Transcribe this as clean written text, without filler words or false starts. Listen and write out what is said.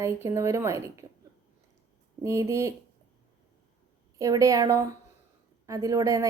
നയിക്കുന്നവരുമായിരിക്കും. നീതി എവിടെയാണോ അതിലൂടെ.